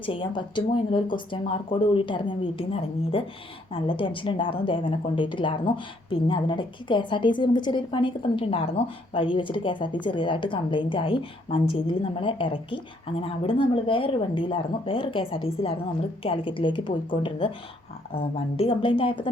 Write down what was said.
ചെയ്യാൻ പറ്റുമോ എന്നുള്ളൊരു ക്വസ്റ്റ്യൻ മാർക്കോട് കൂടിയിട്ടായിരുന്നു ഞാൻ വീട്ടിൽ നിന്ന് ഇറങ്ങിയത്. നല്ല ടെൻഷൻ ഉണ്ടായിരുന്നു, ദേവനെ കൊണ്ടുപോയിട്ടില്ലായിരുന്നു. പിന്നെ അതിനിടയ്ക്ക് KSRTC നമുക്ക് ചെറിയൊരു പണിയൊക്കെ തന്നിട്ടുണ്ടായിരുന്നു. വഴി വെച്ചിട്ട് KSRTC ചെറിയതായിട്ട് കംപ്ലൈന്റ് ആയി. മഞ്ചേരിയിൽ നമ്മളെ ഇറക്കി. അങ്ങനെ അവിടെ നിന്ന് നമ്മൾ വേറൊരു വണ്ടിയിലായിരുന്നു, വേറൊരു KSRTCയിലായിരുന്നു നമ്മൾ കാലിക്കറ്റിലേക്ക് പോയിക്കൊണ്ടിരുന്നത്. വണ്ടി കംപ്ലൈന്റ് ആയപ്പോൾ തന്നെ.